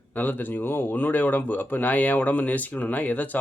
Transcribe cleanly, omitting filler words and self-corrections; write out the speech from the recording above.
நல்லா தெரிஞ்சுக்கோங்க, உன்னுடைய உடம்பு. அப்போ நான் என் உடம்பை நேசிக்கணும்னா எதை